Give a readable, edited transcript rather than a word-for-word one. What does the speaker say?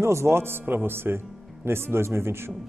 Meus votos para você nesse 2021.